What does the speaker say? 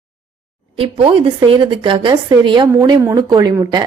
இப்போ இது செய்யறதுக்காக சரியா 3 கோழி முட்டை.